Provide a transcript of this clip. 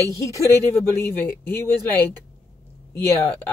He couldn't even believe it. He was like, yeah,